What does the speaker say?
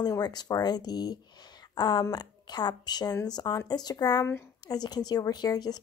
Only works for the captions on Instagram. As you can see over here, just